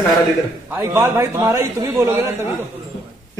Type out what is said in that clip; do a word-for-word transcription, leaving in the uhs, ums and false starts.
नारा दे देना। हाँ इकबाल भाई तुम्हारा ही, तुम ही बोलोगे ना तभी तो।